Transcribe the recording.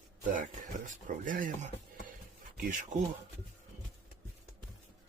Так, розправляємо в кишку.